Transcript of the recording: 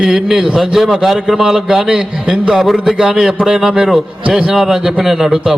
ఇన్ని సంక్షేమ కార్యక్రమాలకు కానీ ఇంత అభివృద్ధి కానీ ఎప్పుడైనా మీరు చేసినారని చెప్పి నేను అడుగుతా.